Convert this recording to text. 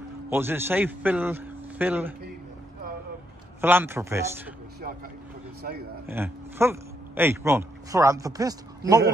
What does it say? Philanthropist. Yeah, I can't even fucking say that. Yeah. Hey, Ron, philanthropist? Not